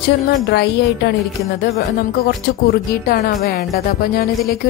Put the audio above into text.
കുറച്ചൊന്ന് ഡ്രൈ ആയിട്ടാണ് ഇരിക്കുന്നത്. നമുക്ക് കുറച്ച് കുറുകിയിട്ടാണ് വേണ്ടത്. അപ്പോൾ ഞാനിതിലേക്ക്